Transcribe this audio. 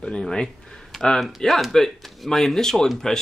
But anyway, yeah, but my initial impression.